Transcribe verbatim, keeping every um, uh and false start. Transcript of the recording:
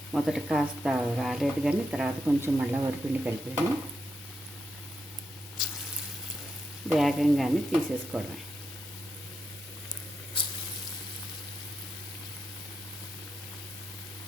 మొదట కాస్త రాలేదు కానీ తర్వాత కొంచెం మళ్ళీ వరిపిండి కలిపాను. వేగంగానే తీసేసుకోవడమే.